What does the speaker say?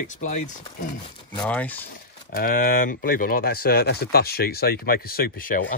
Six blades. Nice. Believe it or not, that's a dust sheet, so you can make a super shelter.